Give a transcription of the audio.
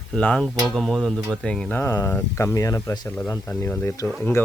Long போகும்போது வந்து பார்த்திங்கன்னா கம்மியான ப்ரெஷரில் தான் தண்ணி வந்துக்கிட்டு இருக்கும். இங்கே.